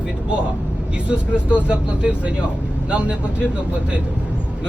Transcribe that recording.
Від Бога. Ісус Христос заплатив за нього. Нам не потрібно платити.